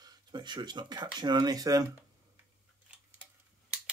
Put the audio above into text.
Just make sure it's not catching on anything.